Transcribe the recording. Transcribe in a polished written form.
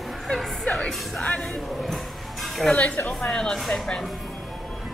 I'm so excited. Hello to all my Alonso friends.